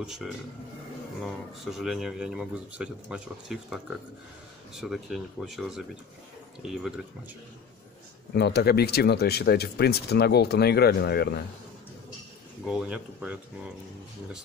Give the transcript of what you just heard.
Лучше, но, к сожалению, я не могу записать этот матч в актив, так как все-таки не получилось забить и выиграть матч. Но так объективно-то считаете, в принципе-то на гол-то наиграли, наверное. Гола нету, поэтому мне